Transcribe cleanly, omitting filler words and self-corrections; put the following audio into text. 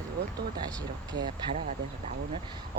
또 다시 이렇게 발화가 돼서 나오는.